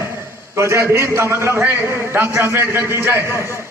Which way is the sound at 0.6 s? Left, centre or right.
Right.